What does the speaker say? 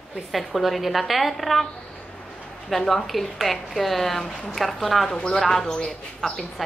Questo è il colore della terra, bello anche il pack incartonato colorato che fa pensare.